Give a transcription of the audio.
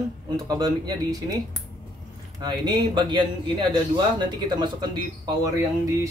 Untuk kabel mic-nya di sini. Nah, ini bagian ini ada dua, nanti kita masukkan di power yang di